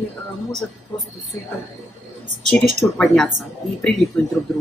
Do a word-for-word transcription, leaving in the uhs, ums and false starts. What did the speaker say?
Может просто все это чересчур подняться и прилипнуть друг к другу.